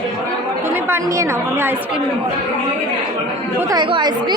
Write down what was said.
তুমি পান নিয়ে নাও, আমি আইসক্রিম নেবো। কোথায় গো আইসক্রিম?